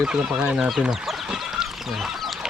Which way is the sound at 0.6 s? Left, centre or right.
Centre.